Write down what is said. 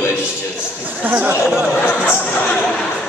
Ještě.